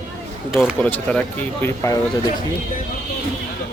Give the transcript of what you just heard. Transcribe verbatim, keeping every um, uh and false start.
দৌড় করেছে তারা, কি পাওয়া যায় দেখি।